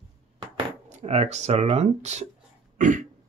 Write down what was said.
Excellent.